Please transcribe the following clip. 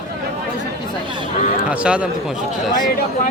হ্যাঁ, চা দাম তো 65 চাইছে।